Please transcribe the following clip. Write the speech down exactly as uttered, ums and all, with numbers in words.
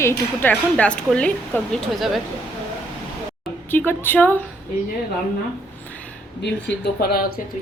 এইটুকুটা এখন ডাস্ট করলেই কমপ্লিট হয়ে যাবে। কি করছো? এই যে রান্না, ডিম সিদ্ধ করা আছে, তুই।